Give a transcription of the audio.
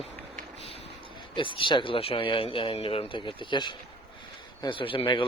Eski şarkılar şu an yayınlıyorum teker teker. En son işte.